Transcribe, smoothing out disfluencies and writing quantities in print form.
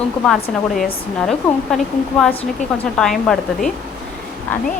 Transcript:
కుంకుమార్చన కూడా చేస్తున్నారు. కానీ కుంకుమార్చనకి కొంచెం టైం పడుతుంది అని.